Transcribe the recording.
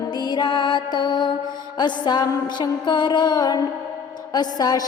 मंदिरात. असा शंकर.